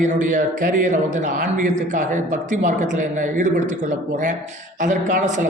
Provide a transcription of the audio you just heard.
என்னுடைய கேரியரை வந்து நான் ஆன்மீகத்துக்காக பக்தி மார்க்கத்தில் என்னை ஈடுபடுத்திக் கொள்ள போகிறேன். அதற்கான சில